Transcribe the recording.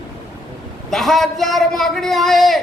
10,000 मागणी आहे.